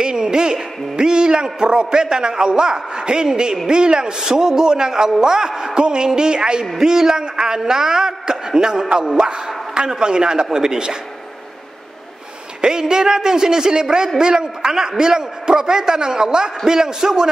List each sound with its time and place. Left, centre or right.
0.0 s a man's voice: right
12.6 s a man's voice: right